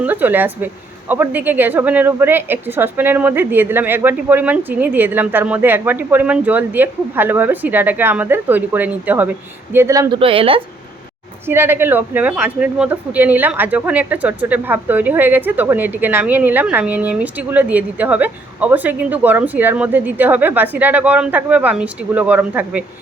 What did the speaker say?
সুন্দর চলে আসবে। অপরদিকে গ্যাস ওভেনের উপরে একটি সসপ্যানের মধ্যে দিয়ে দিলাম এক বাটি পরিমাণ চিনি, দিয়ে দিলাম তার মধ্যে এক বাটি পরিমাণ জল দিয়ে খুব ভালোভাবে শিরাটাকে আমাদের তৈরি করে নিতে হবে। দিয়ে দিলাম দুটো এলাচ। শিরাটাকে লো ফ্লেমে 5 মিনিট মতো ফুটিয়ে নিলাম। আর যখন একটা চটচটে ভাব তৈরি হয়ে গেছে তখন এটিকে নামিয়ে নিলাম। নামিয়ে নিয়ে মিষ্টিগুলো দিয়ে দিতে হবে। অবশ্যই কিন্তু গরম শিরার মধ্যে দিতে হবে, বা শিরাটা গরম থাকবে বা মিষ্টিগুলো গরম থাকবে।